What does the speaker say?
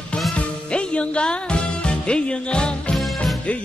Eyanga, eyanga.